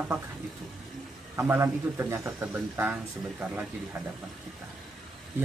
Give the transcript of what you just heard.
Apakah itu? Amalan itu ternyata terbentang sebentar lagi di hadapan kita.